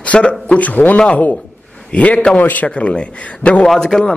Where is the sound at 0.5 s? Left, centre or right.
Left.